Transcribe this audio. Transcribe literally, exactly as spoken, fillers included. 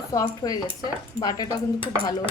Soft হয়ে গেছে, বাটাটাও কিন্তু খুব ভালো।